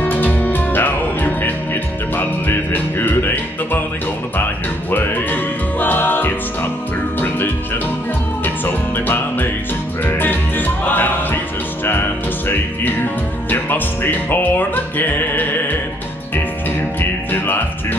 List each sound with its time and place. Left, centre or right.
0.0 s music: left
4.9 s music: left
17.3 s music: left